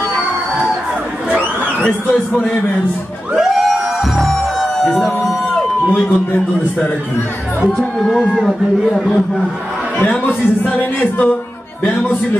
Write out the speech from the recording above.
Esto es Forevers. Estamos muy contentos de estar aquí. Échame voz de batería, porfa. Veamos si se saben esto. Veamos si les